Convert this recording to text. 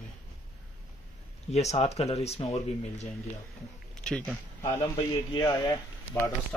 ये 7 कलर इसमें और भी मिल जाएंगे आपको। ठीक है। आलम भाई एक ये आया है बॉर्डर।